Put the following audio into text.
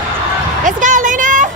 Let's go, Lena.